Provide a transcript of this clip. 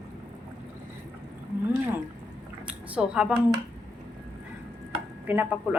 So, habang pinapakulo.